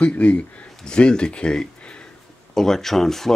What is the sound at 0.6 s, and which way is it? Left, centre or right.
Speech, centre.